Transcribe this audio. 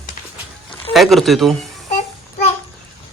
काय करतोय तू?